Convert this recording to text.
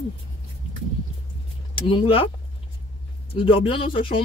Donc là, il dort bien dans sa chambre.